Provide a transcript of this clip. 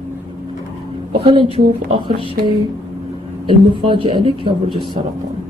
وخلينا نشوف آخر شيء المفاجأة لك يا برج السرطان.